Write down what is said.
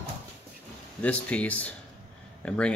this piece and bring